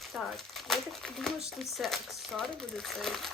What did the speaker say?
Так, я так думаю, що це аксесуари буде, це.